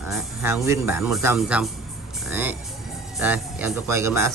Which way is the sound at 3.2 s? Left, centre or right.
Centre.